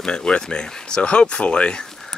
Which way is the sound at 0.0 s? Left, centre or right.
Left.